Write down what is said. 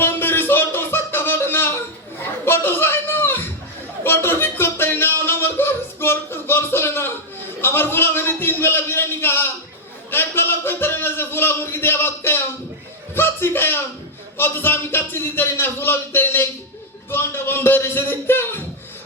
বন্ধ হয়েছে, অটো চাক্কা ফাটে না, অটো যায় না, অটো ঠিক করতে না, আমার ঘর ঘর ঘর চলে না। আমার পোলা ভেনে তিন বেলা বিরিয়ানি খা, এক বেলা কইতে না যে পোলা মুরগি দিয়ে ভাত খাইয়াম, খাচ্ছি খাইয়াম, অথচ আমি কাচ্চি দিতে পারি না, পোলা দিতে নেই, দোকানটা বন্ধ হয়ে রয়েছে দেখতে।